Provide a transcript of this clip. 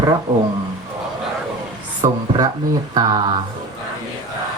พระองค์ ทรงพระเมตตา